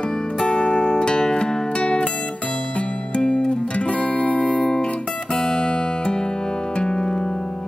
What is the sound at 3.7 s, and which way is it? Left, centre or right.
Music, left.